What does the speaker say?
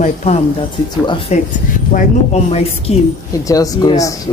My palm that it will affect, but I know on my skin it just goes.